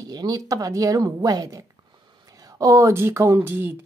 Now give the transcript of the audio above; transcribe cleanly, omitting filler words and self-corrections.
يعني الطبع ديالهم هو هذاك. Oh, dit Candide.